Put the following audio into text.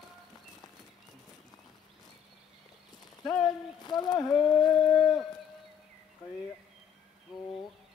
Venstre höger. 3, 2.